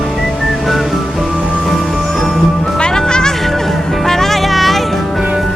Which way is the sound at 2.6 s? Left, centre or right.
Centre.